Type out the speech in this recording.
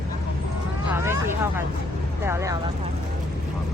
ค่ะเวทีเข้ากันแล้วแล้วแล้วค่ะ